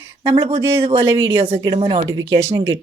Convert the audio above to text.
നമ്മൾ പുതിയ ഇതുപോലെ വീഡിയോസൊക്കെ ഇടുമ്പോൾ നോട്ടിഫിക്കേഷനും കിട്ടും.